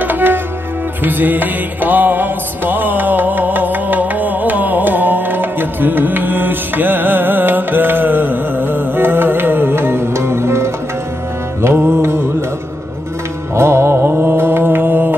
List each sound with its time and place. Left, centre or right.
0.0 s music: right
11.6 s mantra: right
13.6 s mantra: right